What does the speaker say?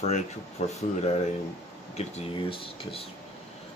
Fridge for food I didn't get to use because.